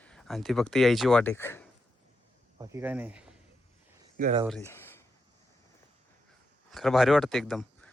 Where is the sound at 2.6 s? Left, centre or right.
Centre.